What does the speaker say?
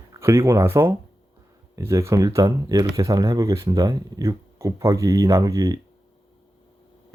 그리고 나서 이제 그럼 일단 얘를 계산을 해보겠습니다. 6 곱하기 2 나누기.